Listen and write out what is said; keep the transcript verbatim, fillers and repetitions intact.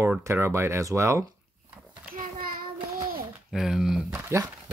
Four terabyte as well. And yeah.